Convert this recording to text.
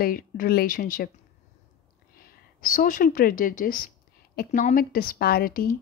Relationship. Social prejudice, economic disparity,